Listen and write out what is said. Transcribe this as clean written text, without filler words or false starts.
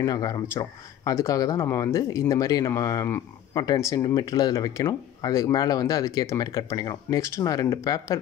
ஆக ஆரம்பிச்சிடும். அதுக்காக தான் நம்ம வந்து இந்த மாதிரி நம்ம 10 சென்டிமீட்டரில் அதில் வைக்கணும். அது மேலே வந்து அதுக்கேற்ற மாதிரி கட் பண்ணிக்கணும். நெக்ஸ்ட்டு நான் 2 பேப்பர்.